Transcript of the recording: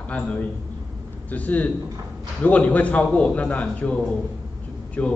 案而已。只是如果你会超过，那当然就。